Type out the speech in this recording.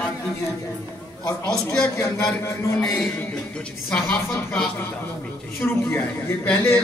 आदमी हैं और ऑस्ट्रिया के अंदर इन्होंने सहाफ़त का शुरू किया है। ये पहले।